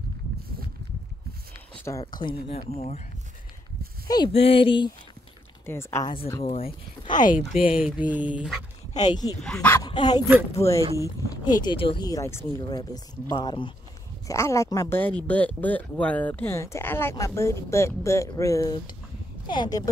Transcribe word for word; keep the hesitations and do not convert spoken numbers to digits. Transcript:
Start cleaning up more. Hey, buddy. There's Ozzy boy. Hi, baby. Hey, he, he, hi, good buddy. Hey, Jojo, he likes me to rub his bottom. So I like my buddy butt butt rubbed, huh? So I like my buddy butt butt rubbed. Yeah, the